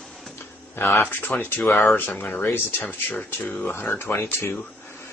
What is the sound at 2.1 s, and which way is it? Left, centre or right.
Speech, left.